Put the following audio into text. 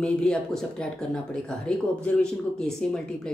में भी आपको सब्ट्रैक्ट करना पड़ेगा। हर एक ऑब्जर्वेशन को कैसे मल्टीप्लाई।